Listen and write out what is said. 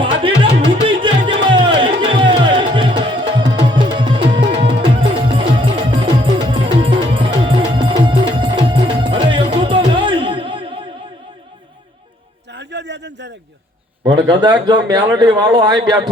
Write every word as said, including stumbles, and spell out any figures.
પાદીડા લૂંટી ગયા કહેવાય. અરે એટલું તો નહીં. ચાલજો બે જણ સરકજો. પણ કદાચ જો મેલડી વાળો અહીં બેઠો.